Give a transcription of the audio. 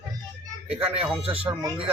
এখানে হংসেশ্বর মন্দির।